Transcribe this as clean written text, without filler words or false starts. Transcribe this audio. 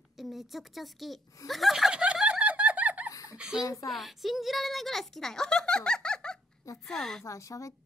え、めちゃくちゃ好き。これさ、信じられないぐらい好きだよ。そう。やつらもさ、喋っ